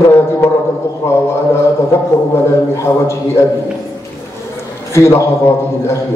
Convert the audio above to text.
مرة أخرى وأنا أتذكر ملامح وجه أبي في لحظاته الأخيرة.